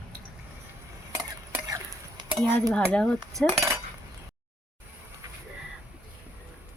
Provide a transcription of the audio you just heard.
পেঁয়াজ ভাজা হচ্ছে।